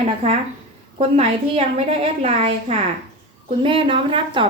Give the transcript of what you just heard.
นะคะ คนไหนที่ยังไม่ได้ add ไลน์ค่ะ คุณแม่น้อมรับตอบ